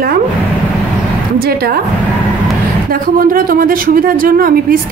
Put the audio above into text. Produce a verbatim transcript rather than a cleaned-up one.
যেটা দেখো বন্ধুরা, তোমাদের সুবিধার জন্য আমি পিস।